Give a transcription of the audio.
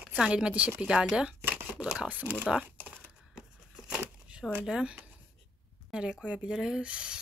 Bir tane elime diş ipi geldi. Bu da kalsın burada. Şöyle. Nereye koyabiliriz?